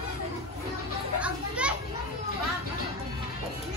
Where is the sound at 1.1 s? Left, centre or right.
Centre.